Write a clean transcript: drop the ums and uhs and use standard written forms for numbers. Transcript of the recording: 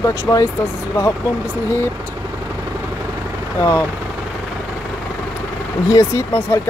Geschweißt, dass es überhaupt noch ein bisschen hebt. Ja. Und hier sieht man es halt.